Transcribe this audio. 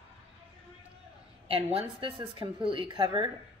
And once this is completely covered,